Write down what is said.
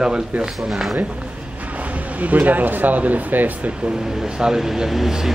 Il personale. Quella era la sala delle feste con le sale degli amici.